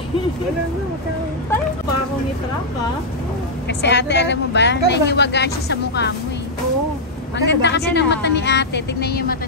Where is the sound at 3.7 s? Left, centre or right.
Left.